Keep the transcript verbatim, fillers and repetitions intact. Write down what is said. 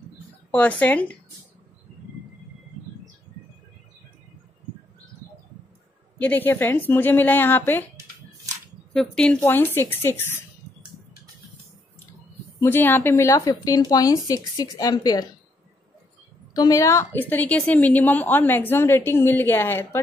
Percent. ये देखिए friends, मुझे मिला यहाँ पे fifteen point six six, मुझे यहाँ पे मिला fifteen point six six ampere. तो मेरा इस तरीके से मिनिमम और मैक्सिमम रेटिंग मिल गया है। पर।